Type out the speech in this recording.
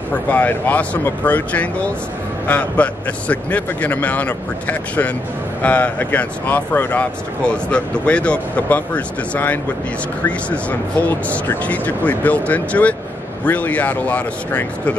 Provide awesome approach angles, but a significant amount of protection against off-road obstacles. The way the bumper is designed with these creases and folds strategically built into it really add a lot of strength to the